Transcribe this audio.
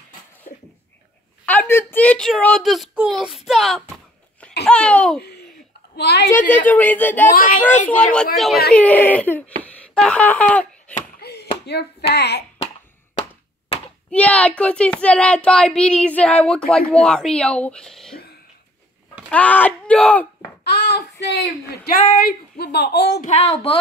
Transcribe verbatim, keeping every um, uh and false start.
I'm the teacher of the school. Stop! Oh! This is Why is it, the reason that the first one was deleted. Ah. You're fat. Yeah, because he said I had diabetes and I look like Wario. Ah, no! I'll save the day with my old pal Bo.